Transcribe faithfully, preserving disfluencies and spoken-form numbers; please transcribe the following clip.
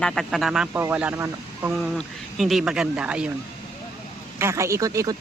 Latag pa naman po, wala naman kung hindi maganda, ayun. Kakaikot-ikot.